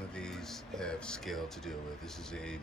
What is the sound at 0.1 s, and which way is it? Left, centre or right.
Speech, centre.